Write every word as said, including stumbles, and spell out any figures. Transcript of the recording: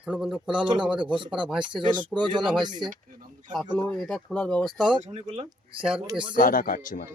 এখনো পর্যন্ত খোলা হলো না। আমাদের ঘোষপাড়া ভাসছে জলে, পুরো জলে ভাসছে। এখনো এটা খোলার ব্যবস্থা হোক। স্যার এসছে। কারা কাটছে মাটি?